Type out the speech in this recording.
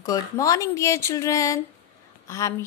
Good morning, dear children. I am